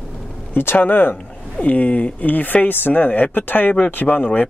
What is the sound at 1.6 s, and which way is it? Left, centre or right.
Speech, left.